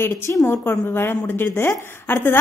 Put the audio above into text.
ஆயிடுச்சு. மோர் குழம்பு வேலை முடிஞ்சிடுது. அடுத்ததாக.